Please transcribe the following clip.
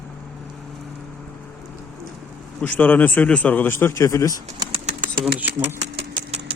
Kuşlara ne söylüyorsa arkadaşlar kefiliz. Sıkıntı çıkmaz.